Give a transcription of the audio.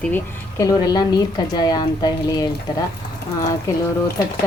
ಕೆಲವರೆಲ್ಲ ನೀರು ಕಜ್ಜಾಯ ಅಂತ ಹೇಳಿ ಹೇಳ್ತಾರೆ, ಕೆಲವರು ತಟ್ಟು.